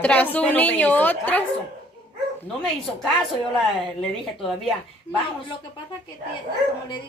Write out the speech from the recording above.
Tras un niño otro. No me hizo caso, yo le dije todavía, vamos. Lo que pasa es que, como le digo,